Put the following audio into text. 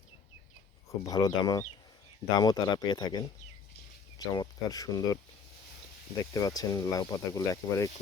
খুব ভালো দামও তারা পেয়ে থাকেন। চমৎকার সুন্দর দেখতে পাচ্ছেন লাউ পাতাগুলো একেবারে।